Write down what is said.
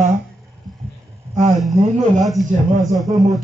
A nílò láti ṣẹ̀ máa sọ pé mo.